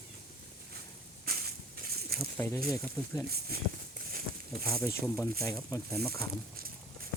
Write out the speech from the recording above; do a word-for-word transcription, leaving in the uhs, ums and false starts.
ครับไปเรื่อยๆครับเพื่อนๆเดี๋ยวพาไปชมบอนไซครับบอนไซมะขาม